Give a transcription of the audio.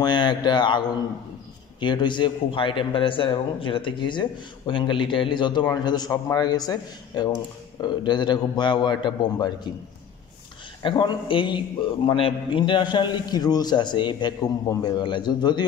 একটা আগুন ক্রিয়েট হয়েছে, খুব হাই টেম্পারেচার, এবং সেটাতে কী হয়েছে, ওইখানকার লিটারেলি যত মানুষ আছে সব মারা গেছে এবং ডেজার্টটা খুব ভয়াবহ একটা বোম্ব আর কি। এখন এই মানে ইন্টারন্যাশনালি কি রুলস আছে এই ভ্যাকুয়াম বোম্বের বেলায়? যদিও।